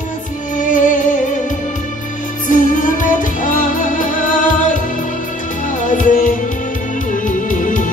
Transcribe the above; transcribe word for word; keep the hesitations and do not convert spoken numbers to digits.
冷たい風に。